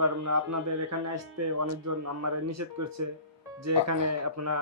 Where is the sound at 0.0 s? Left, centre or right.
Right.